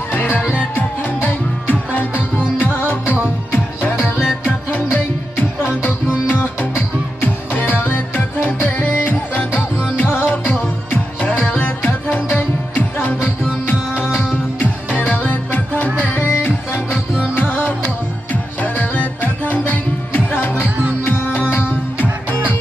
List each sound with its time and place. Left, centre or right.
0.1 s music: left
4.9 s music: left